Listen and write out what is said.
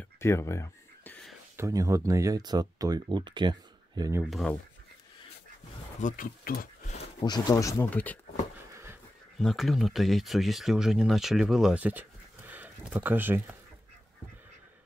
Первое. То негодные яйца от той утки я не убрал. Вот тут то уже должно быть наклюнуто яйцо, если уже не начали вылазить. Покажи.